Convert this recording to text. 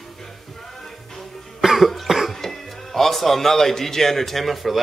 Also, I'm not like DJ Entertainment for